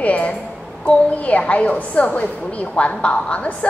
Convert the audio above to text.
源、工业，还有社会福利、环保啊。那社